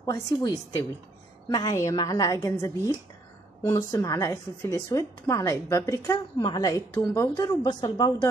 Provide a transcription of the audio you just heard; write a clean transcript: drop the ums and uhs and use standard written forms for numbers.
وهسيبه يستوي. معايا معلقه جنزبيل ونص معلقه فلفل أسود، معلقه بابريكا، ومعلقة توم powder وبصل powder.